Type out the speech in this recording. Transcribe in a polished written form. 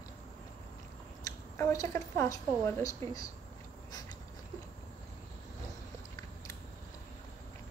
I wish I could fast forward this piece.